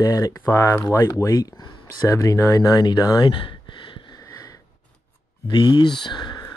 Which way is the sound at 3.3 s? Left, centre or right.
Left.